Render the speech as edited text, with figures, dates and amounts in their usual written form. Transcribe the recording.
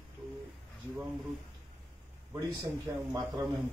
तो जीवामृत बड़ी संख्या मात्रा में हम।